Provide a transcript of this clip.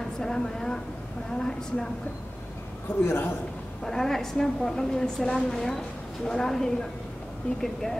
Salaamayaa walaalaha Islaamka. Kor u yara hadal. Walaalaha Islaamka oo dhan ayaan salaamayaa, walaalahayga ii gargaara.